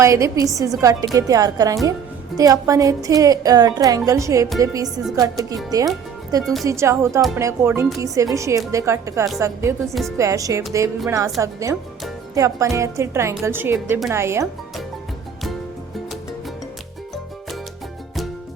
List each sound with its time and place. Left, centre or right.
0.0 s a woman's voice: centre
6.4 s speech: centre
6.7 s a woman's voice: centre
9.8 s speech: centre
10.2 s a woman's voice: centre